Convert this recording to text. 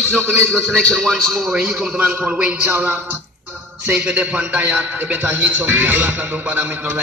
Up the musical selection once more. Here comes a man called Wayne Jarrett. Say if you're on diet, you better eat some carrot and don't bother make no.